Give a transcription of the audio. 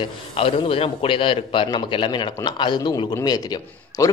அவர் வந்து பார்த்தீங்கன்னா நம்ம கூட தான் இருப்பார், நமக்கு எல்லாமே நடக்கும்னா அது வந்து உங்களுக்கு உண்மையாக தெரியும். ஒரு